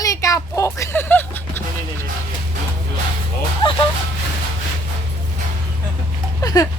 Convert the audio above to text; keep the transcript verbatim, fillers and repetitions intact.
ฬิกาปลุก นี่นี่นี่นี่โอ้